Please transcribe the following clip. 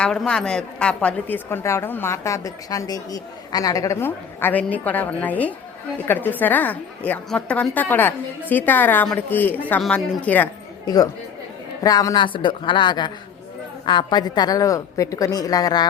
రావడము, ఆమె ఆ పళ్ళు తీసుకొని రావడము, మాతా భిక్షాందేహి అని అడగడము, అవన్నీ కూడా ఉన్నాయి. ఇక్కడ చూసారా, మొత్తం అంతా కూడా సీతారాముడికి సంబంధించిన ఇగో రావణాసురుడు అలాగా ఆ 10 తలలు పెట్టుకొని ఇలాగ.